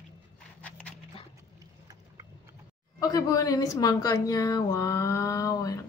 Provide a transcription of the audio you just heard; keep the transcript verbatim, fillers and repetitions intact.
Oke Bun, ini semangkanya. Wow, enak.